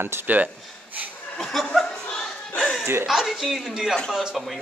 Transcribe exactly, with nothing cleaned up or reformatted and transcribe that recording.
Do it. Do it. How did you even do that first one where you